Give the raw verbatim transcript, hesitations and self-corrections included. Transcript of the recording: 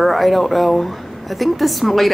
I don't know. I think this might